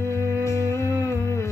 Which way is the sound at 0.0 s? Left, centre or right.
Left.